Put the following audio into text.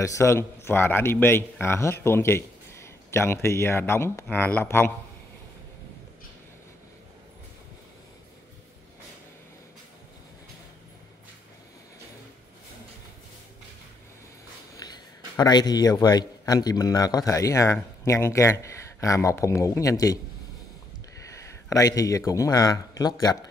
Sơn và đã đi bê hết luôn anh chị. Trần thì đóng la phong. Ở đây thì về anh chị mình có thể ngăn ra một phòng ngủ nha anh chị. Ở đây thì cũng lót gạch.